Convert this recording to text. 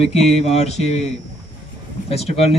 Valmiki Maharshi ఫెస్టివల్ని.